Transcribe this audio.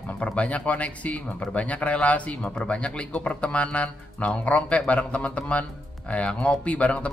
Memperbanyak koneksi, memperbanyak relasi, memperbanyak lingkup pertemanan, nongkrong kayak bareng teman-teman, ya, ngopi bareng.